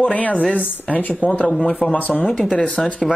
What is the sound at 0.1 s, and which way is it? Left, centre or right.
Speech, left.